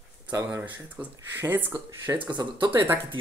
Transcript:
Samozrejme, všetko, všetko, všetko sa... Toto je taký.